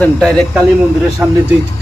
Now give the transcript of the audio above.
Direct Kali মন্দিরের সামনে যেই।